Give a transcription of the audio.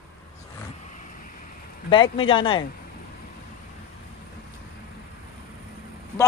Back में जाना है।